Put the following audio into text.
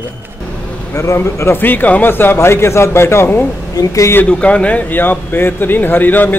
मैं रफ़ीक अहमद साहब भाई के साथ बैठा हूँ, इनके ये दुकान है, यहाँ बेहतरीन हरीरा।